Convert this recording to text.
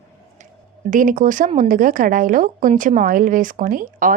దీనికోసం ముందుగా కడాయిలో కొంచెం ఆయిల్ వేసుకొని.